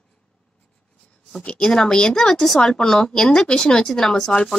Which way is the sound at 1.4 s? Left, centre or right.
Left.